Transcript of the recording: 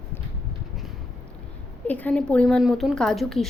এখানে পরিমাণ মতন কাজু।